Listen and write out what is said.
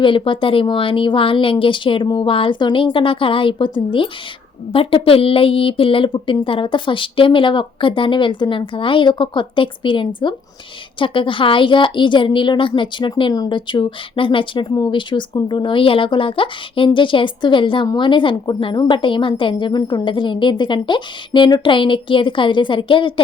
వెళ్ళిపోతారేమో అని వాళ్ళని ఎంగేజ్ చేయడము, వాళ్ళతోనే ఇంకా నాకు అలా అయిపోతుంది. బట్ పెళ్ళయ్యి పిల్లలు పుట్టిన తర్వాత ఫస్ట్ టైం ఇలా ఒక్కదాన్నే వెళ్తున్నాను కదా, ఇది ఒక కొత్త ఎక్స్పీరియన్స్. చక్కగా హాయిగా ఈ జర్నీలో నాకు నచ్చినట్టు నేను ఉండొచ్చు, నాకు నచ్చినట్టు మూవీస్ చూసుకుంటూనో ఎలాగోలాగా ఎంజాయ్ చేస్తూ వెళ్దాము అనేసి అనుకుంటున్నాను. బట్ ఏమంత ఎంజాయ్మెంట్ ఉండదులేండి, ఎందుకంటే నేను ట్రైన్ ఎక్కి అది కదిలేసరికి.